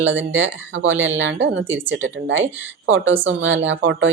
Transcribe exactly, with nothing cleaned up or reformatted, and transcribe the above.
ഉള്ളതിന്റെ പോലെ അല്ലാണ്ട് ഒന്ന് തിരിച്ചിട്ടിട്ടുണ്ടായി. ഫോട്ടോസും അല്ല ഫോട്ടോ.